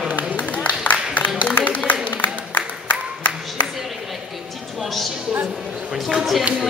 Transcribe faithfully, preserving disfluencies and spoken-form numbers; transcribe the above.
vingt-neuvième G C R Y, Titouan Chico. trentième.